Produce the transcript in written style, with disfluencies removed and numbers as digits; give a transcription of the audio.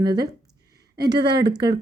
എന്നിട്ട് ഇത്.